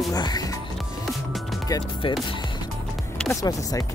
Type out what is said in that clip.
Get fit as much as I can.